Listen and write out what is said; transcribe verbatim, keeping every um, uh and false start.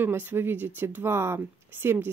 Стоимость вы видите два семьдесят.